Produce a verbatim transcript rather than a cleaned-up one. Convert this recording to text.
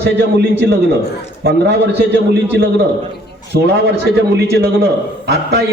वर्षाच्या मुलींची लग्न, पंधरा वर्षाच्या मुलींची लग्न, सोळा वर्षाच्या मुलीचे लग्न आता.